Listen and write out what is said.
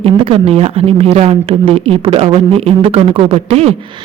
ఎందుకన్నయ్య అని మీరా అంటుంది. ఇప్పుడు అవన్నీ ఎందుకు అనుకోబట్టే.